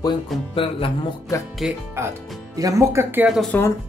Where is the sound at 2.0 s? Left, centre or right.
Right.